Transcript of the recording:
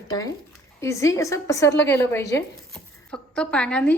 आहे. इझी असं पसरलं गेलं पाहिजे. फक्त पाण्याने.